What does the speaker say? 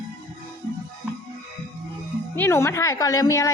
นี่หนูมาถ่ายก่อนเลยมีอะไร